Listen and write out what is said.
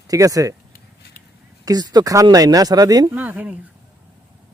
ঠিক আছে, কিছু তো খান নাই না সারাদিন? না, খাইনি।